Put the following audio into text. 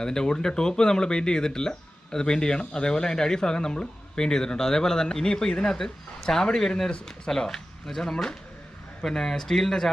അതിന്റെ ഓടിന്റെ ടോപ്പ് നമ്മൾ പെയിൻറ്റ് ചെയ്തിട്ടില്ല, അത് പെയിൻറ്റ് ചെയ്യണം. അതേപോലെ അതിന്റെ അടിഭാഗം നമ്മൾ പെയിൻറ്റ് ചെയ്തിട്ടുണ്ട്. അതേപോലെ തന്നെ ഇനിയിപ്പോൾ ഇതിനകത്ത് ചാവടി വരുന്നൊരു സ്ഥലമാണ്. എന്ന് വെച്ചാൽ നമ്മൾ പിന്നെ സ്റ്റീലിന്റെ.